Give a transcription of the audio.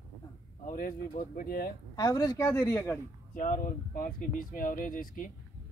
Average भी बहुत बढ़िया है। एवरेज क्या दे रही है गाड़ी? 4 और 5 के बीच में एवरेज है इसकी।